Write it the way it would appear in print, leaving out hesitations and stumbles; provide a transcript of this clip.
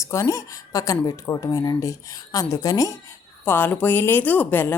పక్కన పెట్టుకోవటమేనండి. అందుకని పాలు పోయలేదు, బెల్లం.